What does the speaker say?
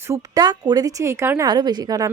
স্যুপটা করে দিচ্ছি এই কারণে আরও বেশি, কারণ আমি।